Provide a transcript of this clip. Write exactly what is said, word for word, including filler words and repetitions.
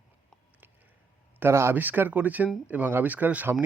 তারা আবিষ্কার করেছেন এবং আবিষ্কারের সামনে।